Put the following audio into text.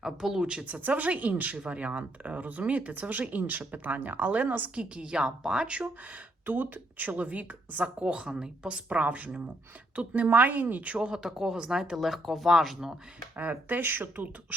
Получиться. Це вже інший варіант, розумієте, це вже інше питання. Але наскільки я бачу, тут чоловік закоханий по-справжньому. Тут немає нічого такого, знаєте, легковажного. Те, що тут